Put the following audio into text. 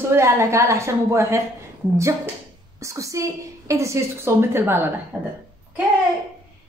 Soo kaala Sharma Boy xer jaq isku sii inta siis kusoo metel baa la dhahay hadda. Okay.